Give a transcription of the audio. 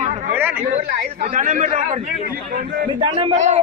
మీ దండం పెడతాం.